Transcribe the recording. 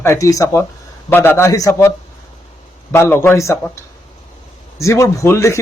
ভাইটি হিচাপত বা দাদা হিচাপত বা লগৰ হিচাপত যিবোৰ ভুল দেখি।